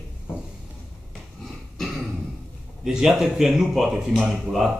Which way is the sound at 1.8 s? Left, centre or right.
Centre.